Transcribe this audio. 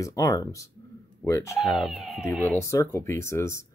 Arms, which have the little circle pieces.